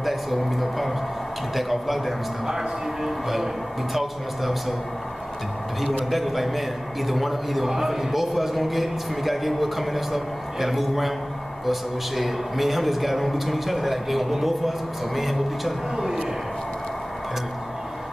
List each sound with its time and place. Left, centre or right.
0.0 s a man's voice: centre
2.4 s speech: centre
3.9 s a man's voice: centre
6.0 s a man's voice: centre